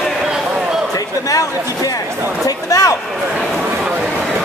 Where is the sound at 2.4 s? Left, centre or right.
Left.